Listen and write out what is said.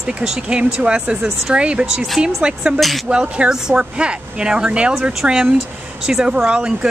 Because she came to us as a stray, but she seems like somebody's well cared for pet. You know, her nails are trimmed. She's overall in good